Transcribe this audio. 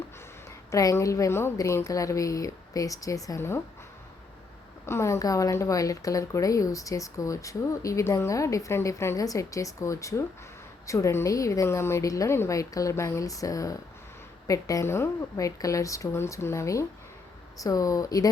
Triangle ఏమో green కలర్వి paste చేశాను. మనం కావాలంటే వైలెట్ కలర్ కూడా యూజ్ చేసుకోవచ్చు. ఈ విధంగా డిఫరెంట్ డిఫరెంట్గా సెట్ చేసుకోవచ్చు. చూడండి, ఈ విధంగా మిడిల్లో నేను white colour bangles పెట్టాను, white colour stones ఉన్నవి. సో ఇదే.